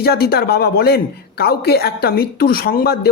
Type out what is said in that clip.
নির্যাতিতার বাবা বলেন, কাউকে একটা মৃত্যুর সংবাদ।